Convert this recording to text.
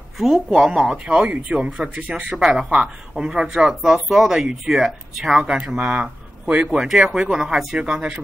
如果某条语句我们说执行失败的话，我们说这则所有的语句全要干什么？回滚。这些回滚的话，其实刚才是。